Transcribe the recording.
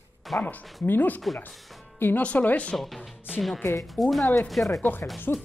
Vamos, minúsculas. Y no solo eso, sino que una vez que recoge la suciedad,